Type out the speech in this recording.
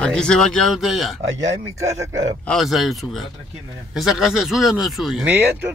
¿Aquí se va a quedar usted allá? Allá en mi casa, claro. Ah, o sea, en su casa. ¿Esa casa es suya o no es suya? Mía.